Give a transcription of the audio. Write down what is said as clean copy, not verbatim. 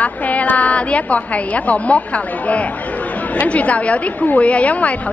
啡啦，呢一個係一個 mocha 嚟嘅，跟住就有啲攰啊，因為頭。